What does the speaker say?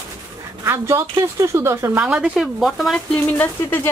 আর যথেষ্ট সুদর্শন। বাংলাদেশের বর্তমানে ফিল্ম ইন্ডাস্ট্রিতে যে